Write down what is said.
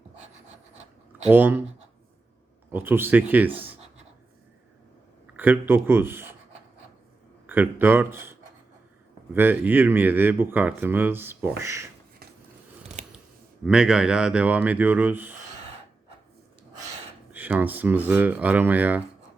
10, 38, 49, 44 ve 27. Bu kartımız boş. Mega ile devam ediyoruz. Şansımızı aramaya.